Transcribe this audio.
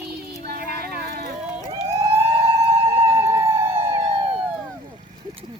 வராளா.